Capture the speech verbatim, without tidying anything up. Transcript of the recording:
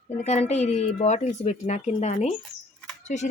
ఎందుకనంటే ఇది బాటిల్స్ పెట్టిన కింద అని చూసి.